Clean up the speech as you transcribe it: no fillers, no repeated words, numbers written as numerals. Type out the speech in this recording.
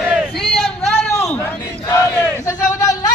CM గారు.